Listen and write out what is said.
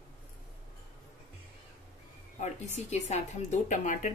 और इसी के साथ हम 2 टमाटर